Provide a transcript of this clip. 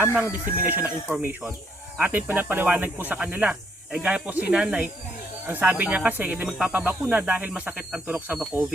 Tamang dissemination ng information, ating pinapaliwanag po sa kanila. Eh gaya po si nanay, ang sabi niya kasi hindi magpapabakuna dahil masakit ang turok sa COVID.